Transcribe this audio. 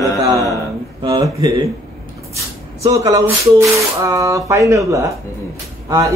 Datang. Okay. So kalau untuk final pula,